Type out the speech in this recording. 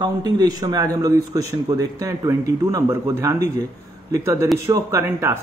Accounting ratio में आज हम लोग इस क्वेश्चन को देखते हैं। 22 नंबर को ध्यान दीजिए, लिखता the ratio of current.